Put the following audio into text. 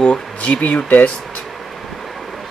GPU test.